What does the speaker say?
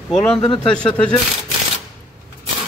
Volandını taşlatacak.